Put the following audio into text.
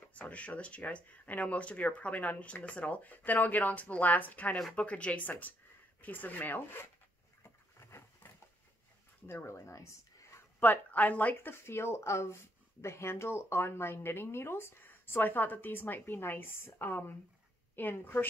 So I'll just show this to you guys. I know most of you are probably not interested in this at all. Then I'll get on to the last kind of book adjacent piece of mail. They're really nice. But I like the feel of the handle on my knitting needles, so I thought that these might be nice in crochet.